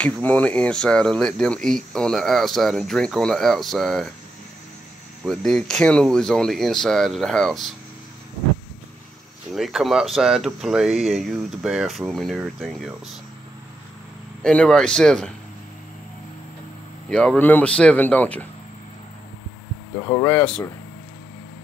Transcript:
Keep them on the inside or let them eat on the outside and drink on the outside. But their kennel is on the inside of the house. And they come outside to play and use the bathroom and everything else. And they're right, Seven. Y'all remember Seven, don't you? The harasser.